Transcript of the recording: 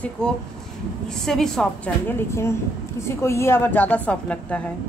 किसी को इससे भी सॉफ्ट चाहिए, लेकिन किसी को ये अब ज़्यादा सॉफ्ट लगता है।